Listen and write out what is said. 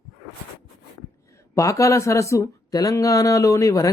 పాకాల సరస్సు తెలంగాణలోని